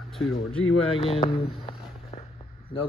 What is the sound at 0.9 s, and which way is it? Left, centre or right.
Speech, left.